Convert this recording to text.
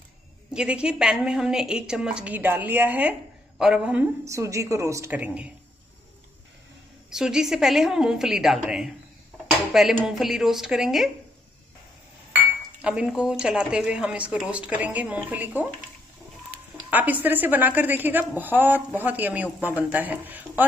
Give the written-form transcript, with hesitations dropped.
ये देखिए, पैन में हमने 1 चम्मच घी डाल लिया है और अब हम सूजी को रोस्ट करेंगे। सूजी से पहले हम मूंगफली डाल रहे हैं, तो पहले मूंगफली रोस्ट करेंगे। अब इनको चलाते हुए हम इसको रोस्ट करेंगे मूंगफली को। आप इस तरह से बनाकर देखिएगा, बहुत बहुत यमी उपमा बनता है। और